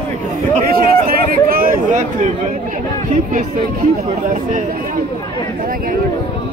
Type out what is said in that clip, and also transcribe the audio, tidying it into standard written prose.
He should have stayed in goal. Exactly, man. Keeper's the keeper, that's it.